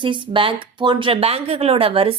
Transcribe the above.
Bank போன்ற பேங்குகளோட வரிசை.